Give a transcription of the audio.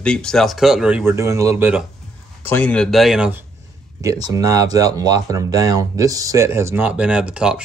Deep South Cutlery. We're doing a little bit of cleaning today, and I was getting some knives out and wiping them down. This set has not been out of the top